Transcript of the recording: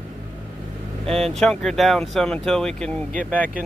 And chunk her down some until we can get back in.